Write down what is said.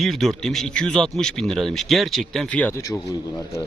1.4 demiş, 260 bin lira demiş. Gerçekten fiyatı çok uygun arkadaşlar.